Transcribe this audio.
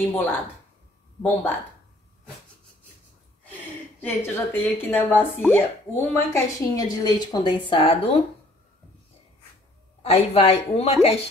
Embolado, bombado. Gente, eu já tenho aqui na bacia uma caixinha de leite condensado. Aí vai uma caixinha.